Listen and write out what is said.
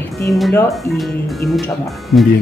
Estímulo y mucho amor. Bien.